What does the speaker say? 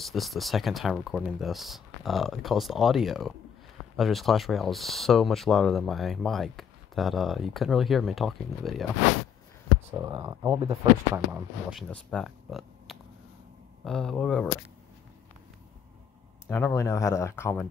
This is the second time recording this because the audio of just Clash Royale is so much louder than my mic that you couldn't really hear me talking in the video. So I won't be the first time I'm watching this back, but we'll go over it. And I don't really know how to comment.